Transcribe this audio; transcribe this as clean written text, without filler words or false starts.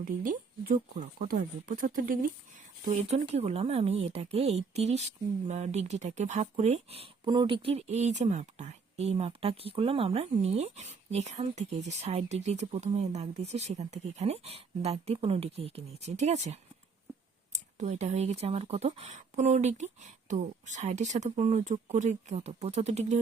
Degree যোগ করো, কত আসবে? 75 ডিগ্রি। তো এর জন্য কী করলাম, আমি এটাকে এই 30 ডিগ্রিটাকে ভাগ করে 15 ডিগ্রির এই যে মাপটা, এই মাপটা কি করলাম আমরা নিয়ে এখান থেকে যে 60 ডিগ্রি যে প্রথমে দাগ দিয়েছি সেখান থেকে এখানে দাগ দিয়ে 15 ডিগ্রি এঁকে নিয়েছি, ঠিক আছে। তো এটা হয়ে গেছে আমার কত? 15 ডিগ্রি। তো 60-এর সাথে 15 যোগ করে কত? 75 ডিগ্রি।